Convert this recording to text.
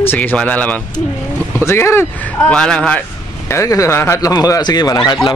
Sige, si Manang lamang. Sige rin. Manang heart. Manang heart lang mo. Sige, manang heart lang.